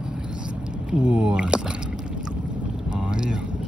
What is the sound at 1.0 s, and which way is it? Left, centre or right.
Speech, centre.